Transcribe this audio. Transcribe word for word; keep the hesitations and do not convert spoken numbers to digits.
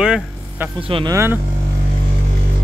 Tá funcionando.